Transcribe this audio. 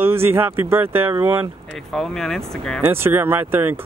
Uzi, happy birthday, everyone. Hey, follow me on Instagram. Instagram right there.